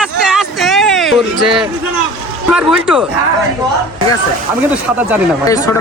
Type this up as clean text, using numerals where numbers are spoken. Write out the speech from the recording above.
আস্তে আস্তে যে আমার বলতো ঠিক আছে, আমি কিন্তু সাঁতার জানি না ভাই। ছোট।